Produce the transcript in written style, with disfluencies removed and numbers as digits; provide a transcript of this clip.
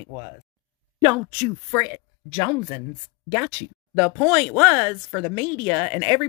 Was, don't you fret, Jonesin's got you. The point was for the media and everybody.